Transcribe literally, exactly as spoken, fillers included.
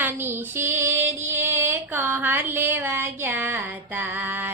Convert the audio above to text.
શેરીએ કહાર લેવા ગયા તા.